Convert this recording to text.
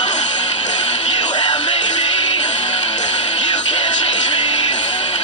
You have made me. You can't change me.